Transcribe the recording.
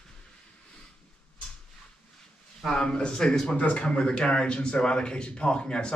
As I say, this one does come with a garage and so allocated parking outside.